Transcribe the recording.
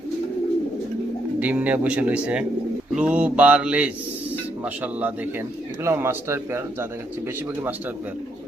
ডিম নিয়ে বসে লইছে। ব্লু বারলেস, মাশাল্লাহ দেখেন, এগুলো মাস্টার পেয়ার, যা দেখাচ্ছি বেশিরভাগই মাস্টার পেয়ার।